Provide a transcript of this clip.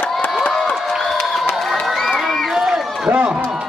Yo.